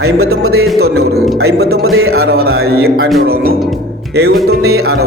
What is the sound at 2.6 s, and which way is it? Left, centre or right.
Speech, right.